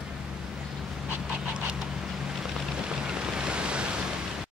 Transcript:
(no speech)